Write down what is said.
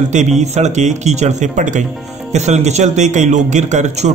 चलते भी सड़कें कीचड़ से पट गईं। फिसलन के चलते कई लोग गिरकर चोट।